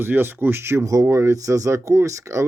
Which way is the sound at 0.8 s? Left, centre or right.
Right.